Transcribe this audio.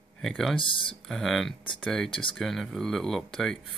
Hey guys, today just going over a little update